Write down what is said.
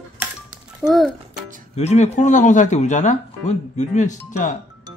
요즘에 코로나 검사할 때 울잖아? 그건 요즘엔 진짜.